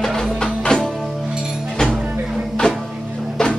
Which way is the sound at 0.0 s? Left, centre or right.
Centre.